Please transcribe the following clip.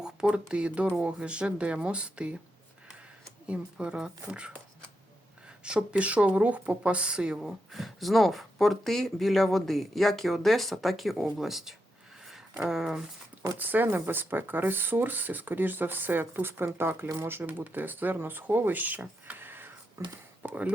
Порти, дороги, ЖД, мости. Імператор. Щоб пішов рух по пасиву. Знов порти біля води, як і Одеса, так і область. Оце небезпека. Ресурси, скоріш за все, туз пентаклі може бути зерносховище.